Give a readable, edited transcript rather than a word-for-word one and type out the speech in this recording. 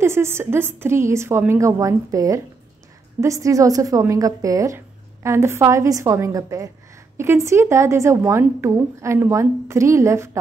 This 3 is forming a 1 pair. This 3 is also forming a pair, and the 5 is forming a pair. You can see that there's a 1, 2 and 1, 3 left.